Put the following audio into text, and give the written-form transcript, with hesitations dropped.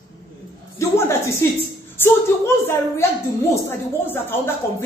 The one that is hit. So the ones that react the most are the ones that are under conviction.